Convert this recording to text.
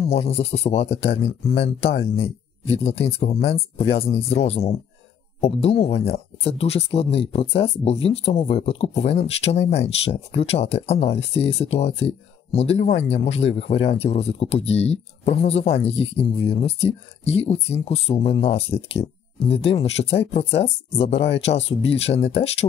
Можна застосувати термін «ментальний» від латинського mens, пов'язаний з розумом. Обдумування – це дуже складний процес, бо він в цьому випадку повинен щонайменше включати аналіз цієї ситуації, моделювання можливих варіантів розвитку подій, прогнозування їх імовірності і оцінку суми наслідків. Не дивно, що цей процес забирає часу більше не те, що